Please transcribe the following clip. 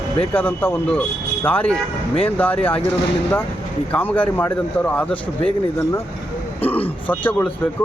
ಬೇಕಾದಂಥ ಒಂದು ದಾರಿ, ಮೇನ್ ದಾರಿ ಆಗಿರೋದ್ರಿಂದ ಈ ಕಾಮಗಾರಿ ಮಾಡಿದಂಥವ್ರು ಆದಷ್ಟು ಬೇಗನೆ ಇದನ್ನು ಸ್ವಚ್ಛಗೊಳಿಸಬೇಕು.